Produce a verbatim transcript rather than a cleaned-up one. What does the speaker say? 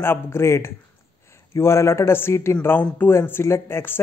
Upgrade. You are allotted a seat in round two and select accept.